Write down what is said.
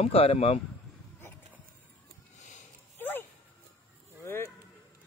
खा रहे मम।